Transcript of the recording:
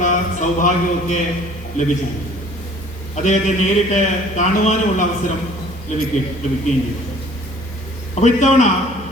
സൗഭാഗ്യമൊക്കെ ലഭിച്ചിട്ടുണ്ട്. അദ്ദേഹത്തെ നേരിട്ട് കാണുവാനുമുള്ള അവസരം ലഭിക്കുകയും ചെയ്തു. അപ്പോൾ ഇത്തവണ